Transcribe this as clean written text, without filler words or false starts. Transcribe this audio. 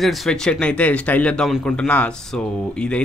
Sweat షర్ట్ని అయితే style చేద్దాం అనుకుంటున్నా. సో ఇదైతే.